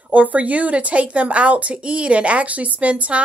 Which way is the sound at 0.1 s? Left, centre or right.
Right.